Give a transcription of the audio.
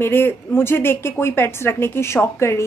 मुझे देख के कोई पेट्स रखने की शौक कर रही।